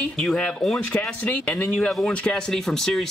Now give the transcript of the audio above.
You have Orange Cassidy, and then you have Orange Cassidy from Series